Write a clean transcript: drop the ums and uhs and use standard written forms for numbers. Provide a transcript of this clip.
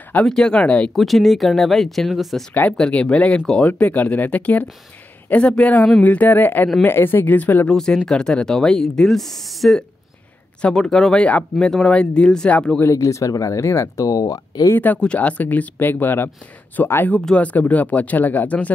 अभी क्या करना है भाई, कुछ नहीं करना है भाई, चैनल को सब्सक्राइब करके बेल आइकन को ऑल पे कर देना है ताकि यार ऐसा प्यार हमें मिलता रहे एंड मैं ऐसे ग्लिच फाइल आप लोगों को सेंड करता रहता हूँ भाई। दिल से सपोर्ट करो भाई आप, मैं तुम्हारा भाई दिल से आप लोगों के लिए ग्लिच फाइल बना देगा, ठीक है ना। तो यही था कुछ आज का ग्लिच पैक वगैरह। सो I hope जो आज का वीडियो आपको अच्छा लगा। अच्छा।